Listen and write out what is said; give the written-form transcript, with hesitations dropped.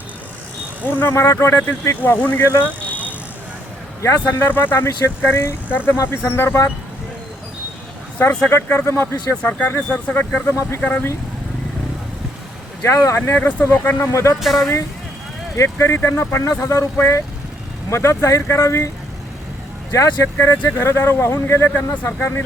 पूर्ण मराठवाड्यातील पीक वाहून गेलं. या संदर्भात आम्ही शेतकरी कर्जमाफी संदर्भात सरसकट कर्जमाफी, सरकारने सरसकट कर्जमाफी करावी, ज्या अन्यायग्रस्त लोकांना मदत करावी, एकरी त्यांना 50,000 रुपये मदत जाहीर करावी, ज्या शेतकऱ्याचे घरदारं वाहून गेले त्यांना सरकारने.